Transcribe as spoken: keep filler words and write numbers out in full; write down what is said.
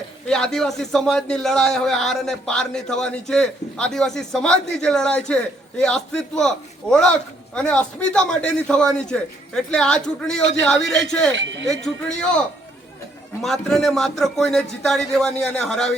એ આદિવાસી સમાજની લડાઈ હવે આર અને પારની થવાની છે. આદિવાસી સમાજની જે લડાઈ છે એ અસ્તિત્વ, ઓળખ અને અસ્મિતા માટેની થવાની છે. એટલે આ ચૂંટણીઓ જે આવી રહી છે એ ચૂંટણીઓ માત્ર ને માત્ર કોઈને જીતાડી દેવાની અને હરાવી.